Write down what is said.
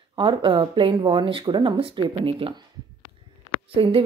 R plain varnish கூட நம்ம spray பண்ணிக்கலாம். ஸோ இந்த